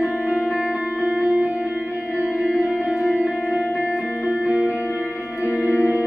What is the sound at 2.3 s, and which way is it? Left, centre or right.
Music, centre.